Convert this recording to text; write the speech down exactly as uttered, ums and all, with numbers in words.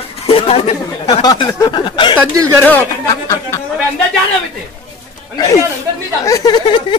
तंजिल करो। अंदर जाना बेटे, अंदर जाना, अंदर नहीं जाना।